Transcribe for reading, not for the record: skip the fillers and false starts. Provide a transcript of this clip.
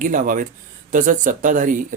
लावावेत. तसंच सत्ताधारी.